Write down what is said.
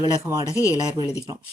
அலுவலக வாடகை 7,000 ரூபாய் எழுதிக்கிறோம்.